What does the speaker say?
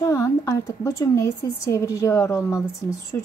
Şu an artık bu cümleyi siz çeviriyor olmalısınız. Şu